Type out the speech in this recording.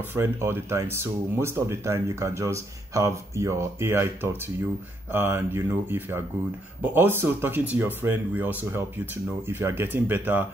Friend all the time. So most of the time you can just have your AI talk to you and you know if you are good. But also talking to your friend will also help you to know if you are getting better.